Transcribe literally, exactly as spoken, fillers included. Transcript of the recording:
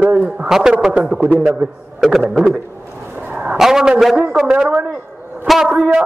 ಹತ್ತರು percent ಕುದಿನ එකම ನುಲಿಬೆ. ಅವನ ಯಗೀನ್ಕೊ ಮೇರುವಣಿ ಫಾಸ್ವಿಯ.